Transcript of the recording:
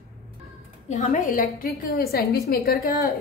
यहाँ मैं electric sandwich maker का